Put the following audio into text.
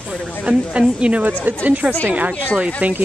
And you know, it's interesting actually thinking.